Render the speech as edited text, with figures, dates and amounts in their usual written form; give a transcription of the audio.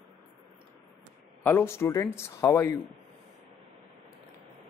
Hello students, how are you?